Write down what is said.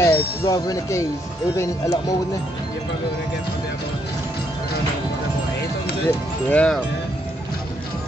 Rather than the keys, it would have been a lot more, wouldn't it? You probably would have get probably about, I don't know, probably about 800. Yeah.